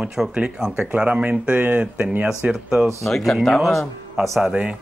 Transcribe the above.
Mucho clic, aunque claramente tenía ciertos No, y cantaba. guiños A Sade.